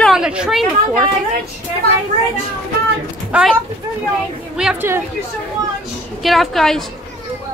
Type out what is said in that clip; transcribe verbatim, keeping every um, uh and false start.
On the train before. Come on, Bridge. Come on. All right. We have to Thank you so much. Get off, guys.